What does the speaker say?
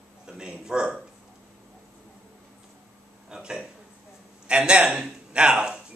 The main verb. Okay. And then, now,